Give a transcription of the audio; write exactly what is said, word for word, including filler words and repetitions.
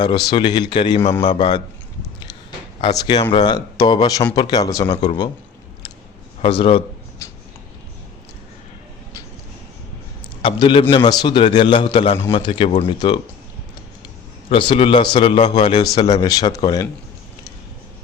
রসুলহিল করিম, আম্মা বাদ। আজকে আমরা তওবা সম্পর্কে আলোচনা করব। হজরত আব্দুল্লাহ ইবনে মাসুদ রাদিয়াল্লাহু তাআলা আনহুমা থেকে বর্ণিত, রসুলুল্লাহ সাল্লাল্লাহু আলাইহি ওয়াসাল্লাম ইরশাদ করেন।